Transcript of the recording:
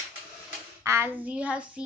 As you have seen.